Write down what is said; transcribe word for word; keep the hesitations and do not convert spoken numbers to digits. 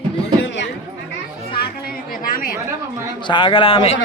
సాకలామె.